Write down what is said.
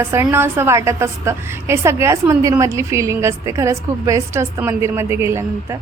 प्रसन्न असं वाटत असतं. हे सगळ्याच मंदिरमधली फिलिंग असते. खरंच खूप बेस्ट असतं मंदिरमध्ये गेल्यानंतर.